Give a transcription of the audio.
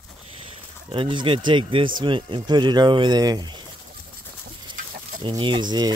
I'm just gonna take this one and put it over there and use it.